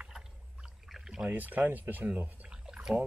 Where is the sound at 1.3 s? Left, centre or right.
Right.